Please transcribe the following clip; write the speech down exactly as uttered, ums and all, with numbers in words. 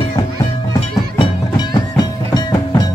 (no speech)